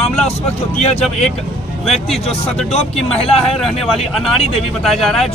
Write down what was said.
मामला उस वक्त होती है जब एक व्यक्ति जो सतडोब की महिला है, रहने वाली अनारी देवी बताया जा रहा है,